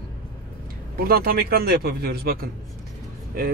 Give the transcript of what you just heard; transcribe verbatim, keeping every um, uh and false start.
Buradan tam ekran da yapabiliyoruz bakın.